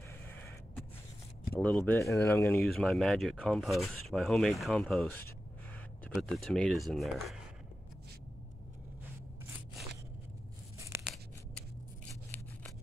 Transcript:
A little bit, and then I'm going to use my magic compost, my homemade compost, to put the tomatoes in there.